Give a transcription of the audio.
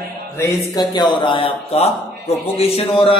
Raise का क्या हो रहा है आपका प्रोपोगेशन हो रहा।